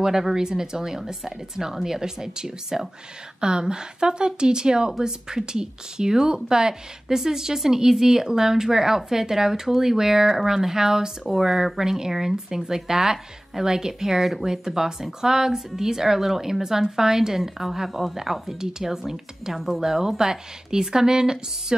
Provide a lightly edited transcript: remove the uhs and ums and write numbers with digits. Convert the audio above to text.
Whatever reason, it's only on this side. It's not on the other side too. So I thought that detail was pretty cute, but this is just an easy loungewear outfit that I would totally wear around the house or running errands, things like that. I like it paired with the Boston clogs. These are a little Amazon find, and I'll have all the outfit details linked down below, but these come in so